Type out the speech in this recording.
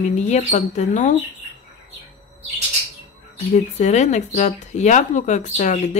Е, пантенол, гліцерин, екстракт яблука, екстракт.